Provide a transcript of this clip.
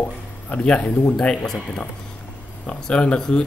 ອະນຸຍາດໃຫ້ນູນໄດ້ວ່າຊັ້ນເນາະ. ສະນັ້ນກໍຄື